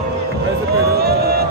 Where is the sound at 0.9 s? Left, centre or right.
Right.